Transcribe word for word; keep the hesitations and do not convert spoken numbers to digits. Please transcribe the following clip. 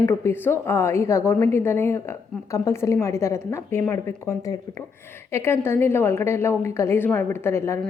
Rupees ಈಗ ಗೌರ್ಮೆಂಟಿಂದಲೇ compulsory ಮಾಡಿದ್ದಾರೆ ಅದನ್ನು ಪೇ ಮಾಡಬೇಕು ಅಂತ ಹೇಳ್ಬಿಟ್ಟು. ಯಾಕಂತಂದರೆ ಇಲ್ಲ ಒಳಗಡೆ ಎಲ್ಲ ಹೋಗಿ ಗಲೀಜು ಮಾಡಿಬಿಡ್ತಾರೆ ಎಲ್ಲರೂ.